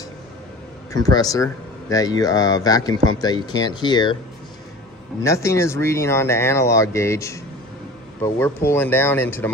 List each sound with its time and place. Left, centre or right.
0.9 s speech: centre
5.2 s speech: centre